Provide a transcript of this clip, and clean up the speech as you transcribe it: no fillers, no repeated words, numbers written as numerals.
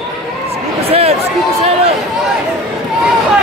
Scoop his head. Scoop his head up.